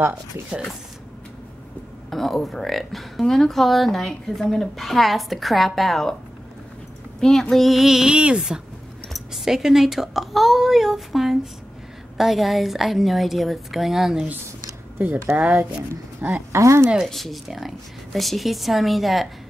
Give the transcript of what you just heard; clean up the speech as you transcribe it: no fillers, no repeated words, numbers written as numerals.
Up because I'm over it. I'm gonna call it a night because I'm gonna pass the crap out. Bentleys! Say goodnight to all your friends. Bye guys. I have no idea what's going on. There's a bag and I don't know what she's doing. But she keeps telling me that.